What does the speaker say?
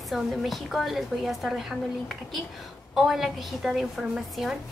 Son de México, les voy a estar dejando el link aquí o en la cajita de información.